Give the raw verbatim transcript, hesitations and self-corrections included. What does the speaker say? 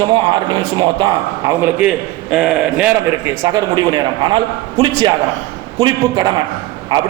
ஆறு நிமிஷமோ தான் அவங்களுக்கு அஹ், நேரம் இருக்குது, சகர் முடிவு நேரம். ஆனால் குளிச்சி ஆகணும், குளிப்பு கடமை. அப்படி.